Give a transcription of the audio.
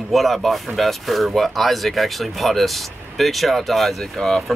What I bought from Bass Pro, or what Isaac actually bought us. Big shout out to Isaac from